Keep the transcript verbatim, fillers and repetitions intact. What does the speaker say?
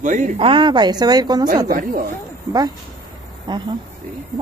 Va a ir. Ah, vaya, se va a ir con nosotros. Va a ir arriba, va. Va. Ajá. Sí.